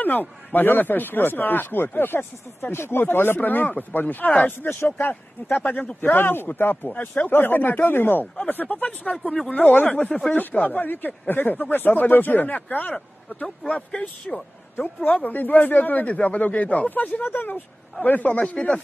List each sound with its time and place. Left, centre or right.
0.0 s speech: left
3.3 s speech: left
5.9 s speech: left
9.1 s speech: centre
9.5 s a man's voice: left
10.5 s a man's voice: left
16.9 s a man's voice: left